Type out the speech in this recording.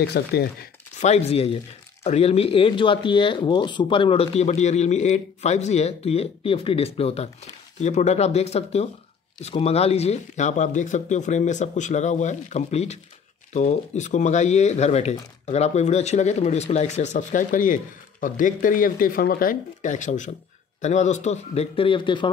देख सकते हैं 5G है ये। Realme 8 जो आती है वो सुपर एमोलेड होती है, बट ये Realme 8 5G है तो ये TFT display होता है। तो ये प्रोडक्ट आप देख सकते हो, इसको मंगा लीजिए। यहाँ पर आप देख सकते हो फ्रेम में सब कुछ लगा हुआ है कंप्लीट, तो इसको मंगाइए घर बैठे। अगर आपको ये वीडियो अच्छी लगे तो वीडियो को like share subscribe करिए और देखते रहिए अवतेज pharma and take solution. धन्यवाद दोस्तों, देखते रहिए अवतेज फार्मा।